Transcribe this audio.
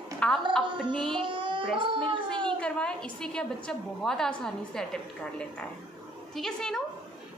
आप अपने breast milk से ही करवाएं, इससे क्या बच्चा बहुत आसानी से अडेप्ट कर लेता है। ठीक है सीनू?